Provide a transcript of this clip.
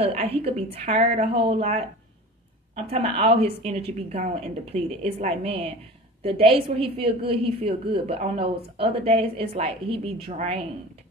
He could be tired a whole lot. I'm talking about all his energy be gone and depleted. It's like, man, the days where he feel good, he feel good. But on those other days, it's like he be drained.